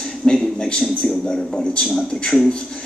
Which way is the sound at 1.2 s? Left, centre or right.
Centre.